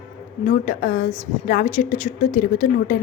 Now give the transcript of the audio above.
రావి చెట్టు చుట్టూ తిరుగుతూ 108.